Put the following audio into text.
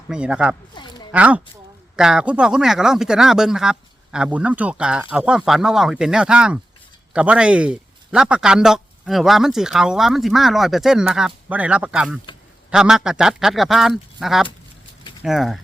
นี่นะครับ เอา กะคุณพ่อคุณแม่ก็ลองพิจารณาเบิ่งนะครับบุญน้ำโชคกะเอาความฝันมาเว่าให้เป็นแนวทาง ก็บ่ได้รับประกันดอกว่ามันสิเข้าว่ามันสิมา100%นะครับบ่ได้รับประกัน ถ้ามักกะจัดขัดกะพานนะครับ เออ